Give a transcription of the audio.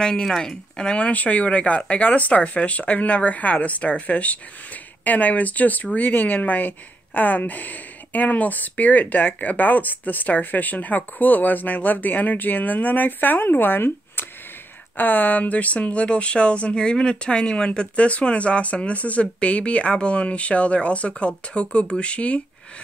And I want to show you what I got. I got a starfish. I've never had a starfish. And I was just reading in my animal spirit deck about the starfish and how cool it was, and I loved the energy. And then I found one. There's some little shells in here, even a tiny one, but this one is awesome. This is a baby abalone shell. They're also called tokobushi.